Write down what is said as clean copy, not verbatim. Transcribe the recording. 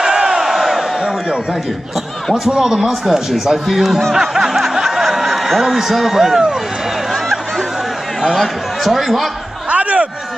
There we go, thank you. What's with all the mustaches? I feel... What are we celebrating? I like it. Sorry, what? Adam!